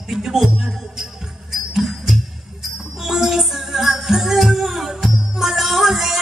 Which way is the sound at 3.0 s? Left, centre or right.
Centre.